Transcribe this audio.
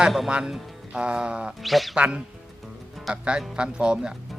ได้ประมาณ6 ตัน จากใช้ทันฟอร์มเนี่ย